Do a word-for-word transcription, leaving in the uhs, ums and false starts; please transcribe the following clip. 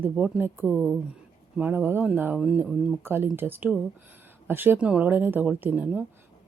ಇದು ಬೋಟ್ ನೆಕ್ಕು ಮಾಡುವಾಗ ಒಂದು ಒಂದು ಒಂದು ಮುಕ್ಕಾಲು ಇಂಚಷ್ಟು ಆ ಶೇಪ್ನ ಒಳಗಡೆನೇ ತೊಗೊಳ್ತೀನಿ ನಾನು.